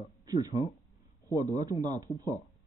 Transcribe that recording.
制程获得重大突破。